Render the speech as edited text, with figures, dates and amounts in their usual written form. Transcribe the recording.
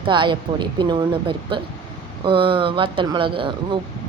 കായപ്പൊടി, പിന്നെ ഉഴുന്ന് പരിപ്പ്, വത്തൽമുളക്.